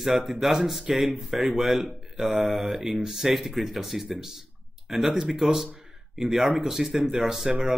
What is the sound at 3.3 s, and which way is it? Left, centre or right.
Speech, centre.